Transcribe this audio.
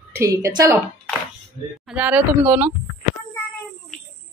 ठीक है, चलो। जा रहे हो तुम दोनों?